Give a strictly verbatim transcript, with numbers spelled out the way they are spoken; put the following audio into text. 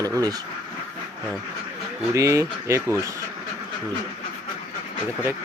উনিশ, হ্যাঁ, কুড়ি, একুশ, হুম, এরপরে।